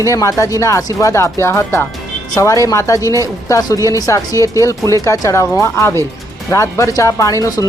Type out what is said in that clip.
માતાજીના આશીર્વાદ આપ્યા હતા. સવારે માતાજીને ઉગતા સૂર્યની સાક્ષીએ તેલ ફુલેકા ચડાવવામાં આવેલ. રાતભર ચા પાણીનું સુંદર.